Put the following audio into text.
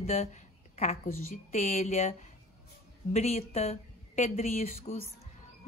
Cacos de telha, brita, pedriscos.